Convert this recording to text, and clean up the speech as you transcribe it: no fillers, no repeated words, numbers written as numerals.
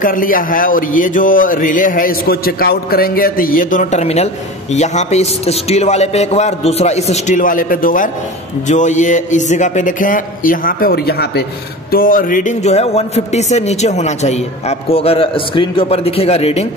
कर लिया है और ये जो रिले है इसको चेकआउट करेंगे तो ये दोनों टर्मिनल यहाँ पे इस स्टील वाले पे एक बार, दूसरा इस स्टील वाले पे दो बार, जो ये इस जगह पे देखें यहाँ पे और यहाँ पे, तो रीडिंग जो है 150 से नीचे होना चाहिए। आपको अगर स्क्रीन के ऊपर दिखेगा रीडिंग।